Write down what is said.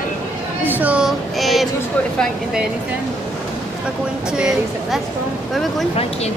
So, Just go to Frankie and Benny's then. We're going to where are we going? Frankie and